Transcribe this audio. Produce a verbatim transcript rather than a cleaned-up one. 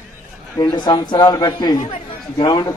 రెండు సంవత్సరాలు బట్టి గ్రౌండ్.